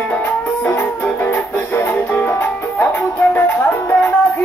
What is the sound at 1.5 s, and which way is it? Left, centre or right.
Music, left.